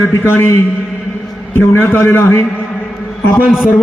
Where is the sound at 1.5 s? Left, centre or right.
Left.